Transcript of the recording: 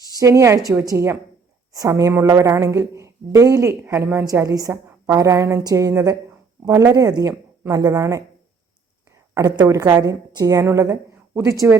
ശനിയാഴ്ചയോ ചെയ്യാം. സമയമുള്ളവരാണെങ്കിൽ ഡെയിലി ഹനുമാൻ ചാലീസ പാരായണം ചെയ്യുന്നത് വളരെയധികം നല്ലതാണ്. അടുത്ത ഒരു കാര്യം ചെയ്യാനുള്ളത്, ഉദിച്ചു.